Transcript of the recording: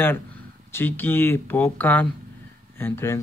Chiki, popcorn and.